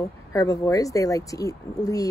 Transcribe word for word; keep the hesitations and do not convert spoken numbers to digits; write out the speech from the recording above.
Herbivores, they like to eat leaves.